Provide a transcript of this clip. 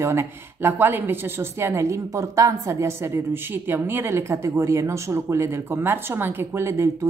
La quale invece sostiene l'importanza di essere riusciti a unire le categorie, non solo quelle del commercio ma anche quelle del turismo.